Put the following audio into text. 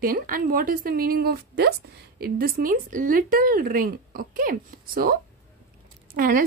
And what is the meaning of this? This means little ring. Okay, so anal